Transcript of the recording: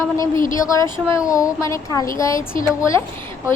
মানে ভিডিও করার সময় ও মানে খালি গায়ে ছিল বলে ওই।